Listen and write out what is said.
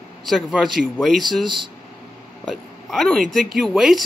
Sacrifice you waces. Like, I don't even think you waces.